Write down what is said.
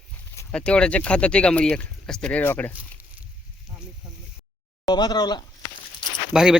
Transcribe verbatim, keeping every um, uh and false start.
आता तेवढ्याचे खातं तिघामध्ये एक कसं तरी वाकडं. मात्रावला. भारी.